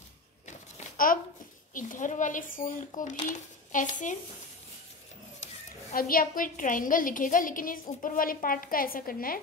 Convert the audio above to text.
अब इधर वाले फोल्ड को भी ऐसे, अभी आपको एक ट्रायंगल दिखेगा, लेकिन इस ऊपर वाले पार्ट का ऐसा करना है।